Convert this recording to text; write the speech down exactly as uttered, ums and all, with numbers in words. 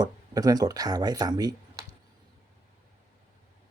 เพื่อนๆกดคาไว้ สาม วิ